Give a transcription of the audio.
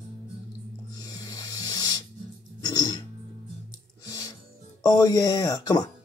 Oh yeah, come on.